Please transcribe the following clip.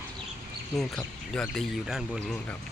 นู่นครับ ยอดดีอยู่ด้านบนนู่นครับ